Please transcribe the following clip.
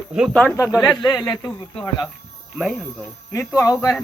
હું ત્રણ તક લે, લે, લે, તું હળગાવ. મેં હળગાવું. નહીં, તું આવું કરે.